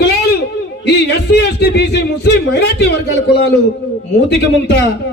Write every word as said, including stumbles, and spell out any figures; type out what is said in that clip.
కులాలు, ఈ S C, S T, B C, ముస్లిం minority వర్గాల కులాలు మూతికి ముంత.